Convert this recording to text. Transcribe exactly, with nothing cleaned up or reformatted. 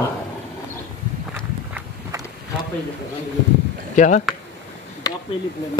क्या?